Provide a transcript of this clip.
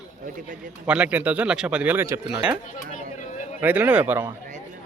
1,10,000, 1,10,000గా చెప్తున్నారు. రైతులనే వ్యాపారమా?